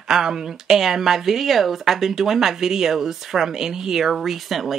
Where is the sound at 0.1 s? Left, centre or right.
Centre.